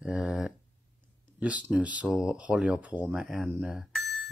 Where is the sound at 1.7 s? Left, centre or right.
Centre.